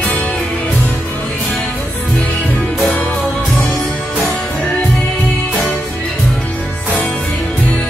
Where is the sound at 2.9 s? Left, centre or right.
Centre.